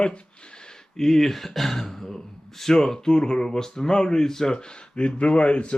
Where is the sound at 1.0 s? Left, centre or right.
Centre.